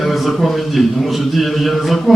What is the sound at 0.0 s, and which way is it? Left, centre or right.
A man's voice, centre.